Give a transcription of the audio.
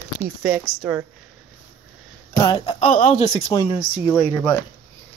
Be fixed, or I'll just explain this to you later, but.